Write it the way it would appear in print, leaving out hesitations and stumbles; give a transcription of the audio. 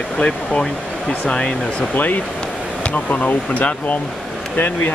Clip point design as a blade. Not gonna open that one. Then we